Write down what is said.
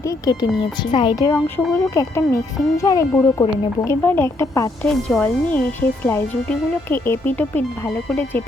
দিয়ে কেটে নিয়েছি। সাইডের অংশগুলোকে একটা মিক্সিং জারে গুঁড়ো করে নেব। এবার একটা পাত্রে জল নিয়ে সেই স্লাইস রুটিগুলোকে এপিট ওপিট ভালো করে চেপে।